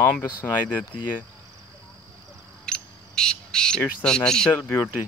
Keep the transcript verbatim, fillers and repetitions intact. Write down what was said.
पे सुनाई देती है। It's a natural beauty.